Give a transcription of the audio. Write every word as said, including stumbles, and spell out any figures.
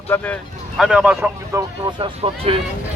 জানিয়ে আমি আমার সংক্ষিপ্ত বক্তব্য শেষ করছি।